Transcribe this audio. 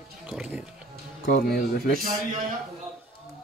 Corneal. Corneal reflex.